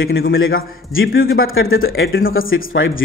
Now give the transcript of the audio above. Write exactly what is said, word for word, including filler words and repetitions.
देखने को मिलेगा। G P U की बात करते हैं तो एड्रीनो का सिक्स फाइव।